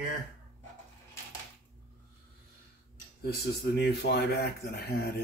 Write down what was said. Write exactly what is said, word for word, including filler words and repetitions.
Here. This is the new flyback that I had.